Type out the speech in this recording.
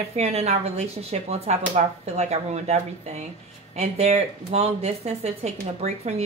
Interfering in our relationship on top of I feel like I ruined everything. And they're long distance, they're taking a break from you.